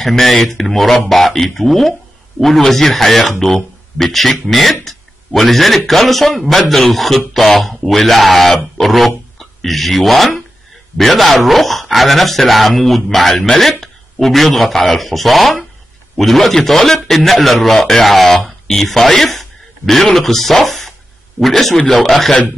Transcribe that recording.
حماية المربع E2، والوزير هياخده ب checkmate. ولذلك كارلسون بدل الخطة ولعب rook G1، بيضع الرخ على نفس العمود مع الملك وبيضغط على الحصان. ودلوقتي طالب النقلة الرائعة E5، بيغلق الصف، والأسود لو اخد.